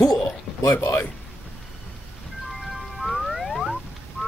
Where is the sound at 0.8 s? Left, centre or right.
Left.